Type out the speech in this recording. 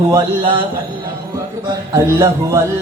আল্লাহ আল্লাহু।